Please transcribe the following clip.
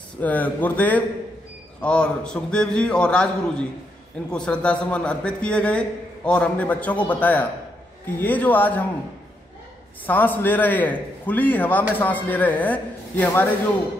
गुरुदेव और सुखदेव जी और राजगुरु जी, इनको श्रद्धा सुमन अर्पित किए गए और हमने बच्चों को बताया कि ये जो आज हम सांस ले रहे हैं, खुली हवा में सांस ले रहे हैं, ये हमारे जो